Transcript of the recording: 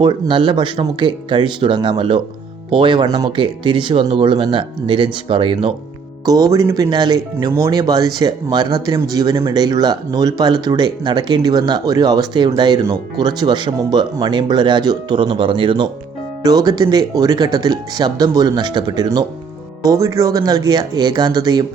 അപ്പോൾ നല്ല ഭക്ഷണമൊക്കെ കഴിച്ചു തുടങ്ങാമല്ലോ, പോയ വണ്ണമൊക്കെ തിരിച്ചു വന്നുകൊള്ളുമെന്ന് നിരഞ്ജ് പറയുന്നു. കോവിഡിനു പിന്നാലെ ന്യൂമോണിയ ബാധിച്ച് മരണത്തിനും ജീവനും ഇടയിലുള്ള നൂൽപ്പാലത്തിലൂടെ നടക്കേണ്ടി വന്ന ഒരു അവസ്ഥയുണ്ടായിരുന്നു കുറച്ചു വർഷം മുമ്പ് മണിയൻപിള്ള രാജു തുറന്നു പറഞ്ഞിരുന്നു. രോഗത്തിന്റെ ഒരു ഘട്ടത്തിൽ ശബ്ദം പോലും നഷ്ടപ്പെട്ടിരുന്നു. കോവിഡ് രോഗം നൽകിയ ഏകാന്തതയും.